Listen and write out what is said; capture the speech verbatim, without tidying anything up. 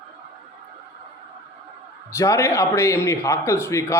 જ્યારે આપણે એમની હાકલ સ્વીકાર.